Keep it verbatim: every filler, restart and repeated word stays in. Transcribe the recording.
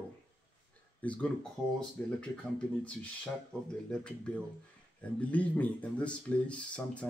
It's going to cause the electric company to shut off the electric bill. And believe me, in this place, sometimes.